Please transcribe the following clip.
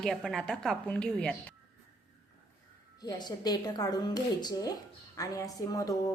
आपण आता कापून घेऊयात. हे असे देठ काढून घ्यायचे आणि असे.